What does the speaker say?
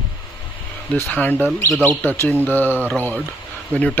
this handle without touching the rod. When you